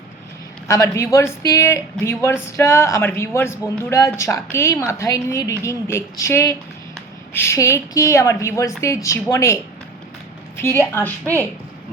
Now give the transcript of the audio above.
আমার ভিউয়ার্সরা, আমার ভিউয়ার্স বন্ধুরা যাকেই মাথায় নিয়ে রিডিং দেখছে, সে কি আমার ভিউয়ার্সদের জীবনে ফিরে আসবে?